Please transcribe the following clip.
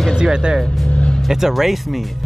You can see right there, it's a race meet.